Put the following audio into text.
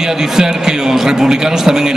Dicer que os republicanos tamén.